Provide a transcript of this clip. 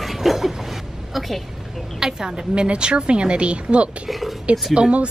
Okay, I found a miniature vanity. Look, it's almost